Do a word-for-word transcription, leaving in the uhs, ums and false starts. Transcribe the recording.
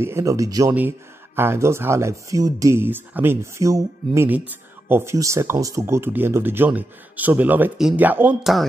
The end of the journey and just have like few days, I mean few minutes or few seconds to go to the end of the journey. So beloved, in their own time,